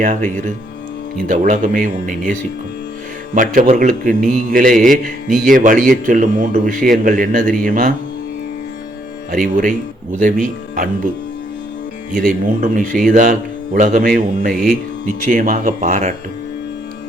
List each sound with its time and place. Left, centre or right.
0.0 s a man's voice: right
9.3 s a man's voice: right
12.1 s a man's voice: right